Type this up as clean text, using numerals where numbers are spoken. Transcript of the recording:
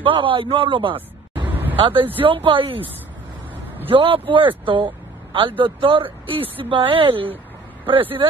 Bye bye, no hablo más. Atención país, yo apuesto al doctor Ismael, presidente.